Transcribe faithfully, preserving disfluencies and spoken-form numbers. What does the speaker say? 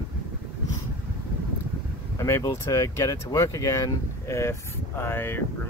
I'm able to get it to work again if I